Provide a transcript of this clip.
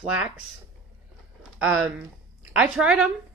Flax. I tried them.